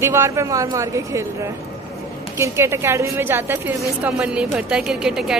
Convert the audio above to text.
दीवार पे मार मार के खेल रहा है। क्रिकेट एकेडमी में जाता है फिर भी इसका मन नहीं भरता है। क्रिकेट।